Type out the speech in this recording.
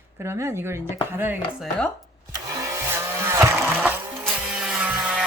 그러면 이걸 이제 갈아야겠어요.